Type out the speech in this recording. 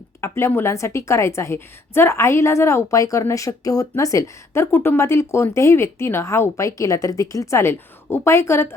आपल्या मुलांसाठी करायचा आहे. जर आईला जर हा उपाय करणं शक्य होत नसेल तर कुटुंबातील कोणत्याही व्यक्तीनं हा उपाय केला तर देखील चालेल. उपाय करत.